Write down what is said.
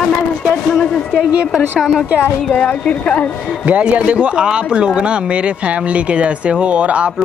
Message किया, इतना message किया कि ये परेशान होके आ ही गया आखिरकार। गाइस यार देखो, आप लोग ना मेरे फैमिली के जैसे हो और आप।